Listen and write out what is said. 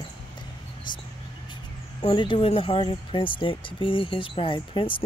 Wanted to win the heart of Prince Nick to be his bride. Prince